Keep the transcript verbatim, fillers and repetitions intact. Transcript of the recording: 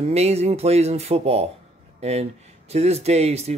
Amazing plays in football. And to this day, Steve